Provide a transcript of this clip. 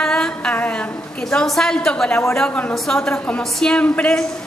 Que todo Salto colaboró con nosotros como siempre.